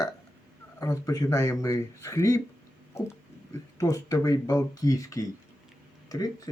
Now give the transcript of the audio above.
Розпочинаємо ми з хліб тостовий балтійський. 30.